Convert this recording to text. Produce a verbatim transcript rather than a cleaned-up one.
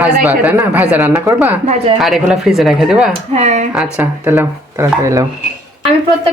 ভাজবা, তাই না? ভাজা রান্না করবা? ভাজা। আর এগুলা ফ্রিজে রেখে দেবা? হ্যাঁ। আচ্ছা, তাহলে তাড়াতাড়ি লাও। আমি প্রত্যেক।